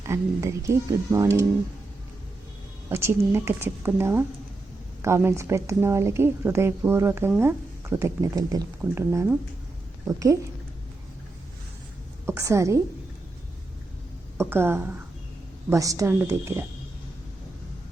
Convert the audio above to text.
అందరికీ good morning. ఒక చిన్న కథ చెప్పుకుందామా? కామెంట్స్ పెడుతున్న వాళ్ళకి హృదయపూర్వకంగా కృతజ్ఞతలు తెలుపుకుంటున్నాను. ఓకే, ఒకసారి ఒక బస్ స్టాండ్ దగ్గర.